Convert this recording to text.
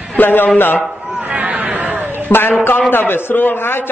ណាញោមណា។ បានកង់ថាវាស្រួលហើយ។